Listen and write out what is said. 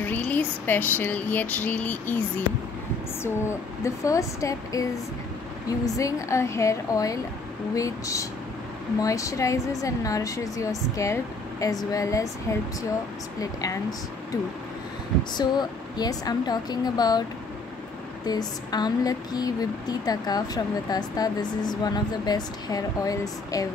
Really special yet really easy. So the first step is using a hair oil which moisturizes and nourishes your scalp as well as helps your split ends too. So yes, I'm talking about this Amlaki Vibhitaka from Vitasta. This is one of the best hair oils ever.